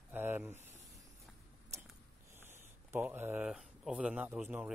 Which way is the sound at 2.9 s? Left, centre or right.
Centre.